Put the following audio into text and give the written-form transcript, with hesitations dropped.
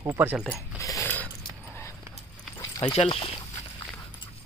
ऊपर चलते हैं भाई, चल।